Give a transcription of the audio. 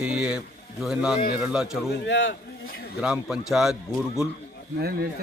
ये जो है ना निरला चरू ग्राम पंचायत बोरगुल।